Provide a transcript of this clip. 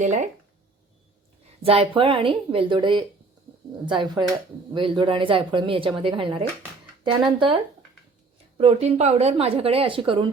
आहे. जायफळ आणि वेलदोडे, जायफळ, वेलदोडा आणि जायफळ मी याच्यामध्ये घालणार आहे. त्यानंतर प्रोटीन पावडर माझ्याकडे अशी करून.